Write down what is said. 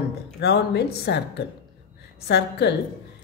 Round means circle. Circle.